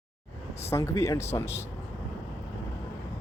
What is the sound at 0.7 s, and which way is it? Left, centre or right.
Speech, centre.